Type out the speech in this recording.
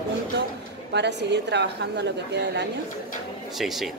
Punto para seguir trabajando lo que queda del año? Sí.